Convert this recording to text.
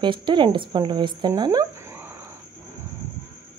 Paste 2 స్పూన్లు వేస్తున్నాను.